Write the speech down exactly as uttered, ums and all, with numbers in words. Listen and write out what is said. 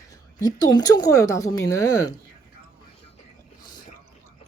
입도 엄청 커요, 다솜이는.